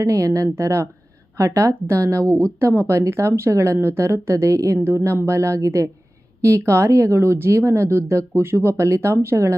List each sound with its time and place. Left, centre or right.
0.0 s speech: right